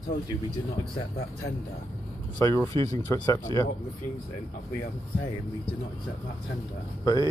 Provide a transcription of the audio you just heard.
Told you we do not accept that tender. So you're refusing to accept it, yeah? I'm not refusing. We are saying we do not accept that tender. But it